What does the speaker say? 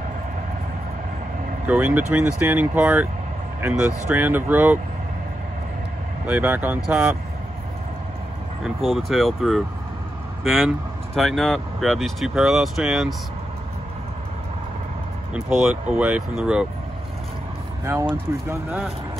Go in between the standing part and the strand of rope, lay back on top, and pull the tail through. Then, to tighten up, grab these two parallel strands and pull it away from the rope. Now, once we've done that,